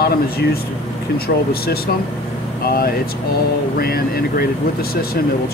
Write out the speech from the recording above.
Bottom is used to control the system. It's all ran integrated with the system. It will